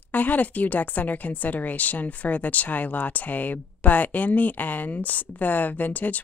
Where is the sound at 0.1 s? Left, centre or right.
Left.